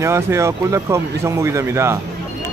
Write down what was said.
안녕하세요. 골닷컴 이성모 기자입니다.